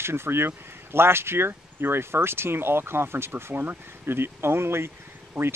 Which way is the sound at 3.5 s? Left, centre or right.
Right.